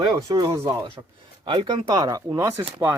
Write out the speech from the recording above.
Але ось його залишок. Алькантара у нас Іспанія.